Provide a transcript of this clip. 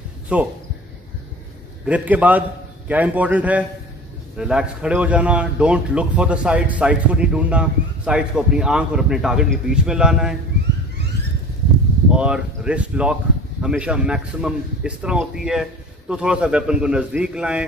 सो grip के बाद क्या इंपॉर्टेंट है? रिलैक्स खड़े हो जाना, don't look for the side, sides को नहीं ढूंढना, साइड्स को अपनी आंख और अपने टारगेट के बीच में लाना है। और रिस्ट लॉक हमेशा मैक्सिमम इस तरह होती है, तो थोड़ा सा वेपन को नज़दीक लाएं।